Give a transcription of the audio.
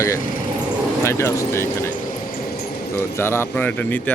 লাগে হাইটে আসতে এখানে। তো যারা আপনারা এটা নিতে।